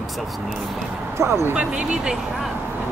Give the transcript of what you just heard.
Themselves known by now. Probably. But maybe they have.